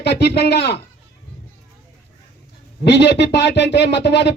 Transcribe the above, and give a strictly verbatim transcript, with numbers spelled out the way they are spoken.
అతీతంగా BJP party అంటే మతవాది.